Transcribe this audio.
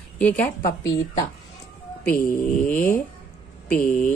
ये क्या है? पपीता। पे।